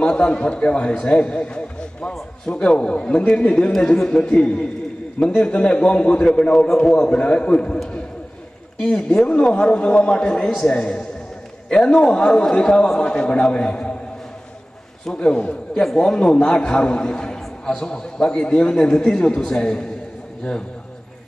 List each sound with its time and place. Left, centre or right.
0.0 s a man's voice: centre
15.1 s a man's voice: centre